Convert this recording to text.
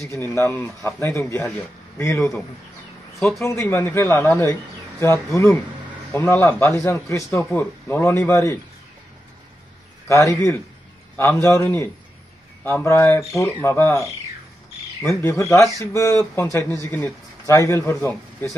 जिखिनि नाम हाबनाय दं बिहालियाव बेल' दं। सथ्रं दैमानिफ्राय लानानै जोंहा दुलुं हमना ला बालिजान, कृष्णपुर, नलनिबारि, गारिबिल, आमजारुनि, ओमफ्राय माबा बेफोर गासिबो पन्सायतनि जिखिनि ट्राइबेलफोर दं बिसोर।